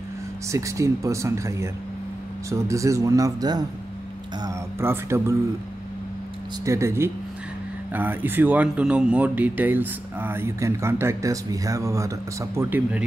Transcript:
16% higher. So this is one of the profitable strategy. If you want to know more details, you can contact us. We have our support team ready.